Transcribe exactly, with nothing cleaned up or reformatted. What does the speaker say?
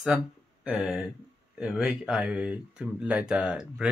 Some uh, week I like the.